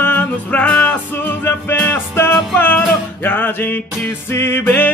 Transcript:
Nos braços e a festa parou e a gente se beijou.